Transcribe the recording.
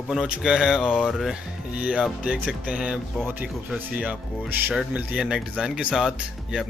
Open हो चुका है और ये आप देख सकते हैं बहुत ही खूबसूरत सी आपको शर्ट मिलती है नेक डिज़ाइन के साथ। ये।